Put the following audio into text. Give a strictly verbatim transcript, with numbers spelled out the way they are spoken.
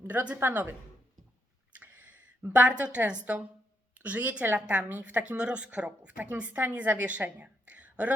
Drodzy panowie, bardzo często żyjecie latami w takim rozkroku, w takim stanie zawieszenia.